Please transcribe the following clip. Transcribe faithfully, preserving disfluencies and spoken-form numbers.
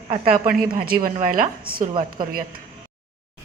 आता आपण ही भाजी बनवायला सुरुवात करूयात.